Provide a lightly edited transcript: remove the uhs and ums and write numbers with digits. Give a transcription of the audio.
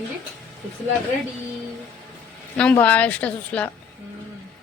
ಸುಸ್ಲಾ ರೆಡಿ. ನಂಗೆ ಭಾಳ ಇಷ್ಟ ಸುಸ್ಲ.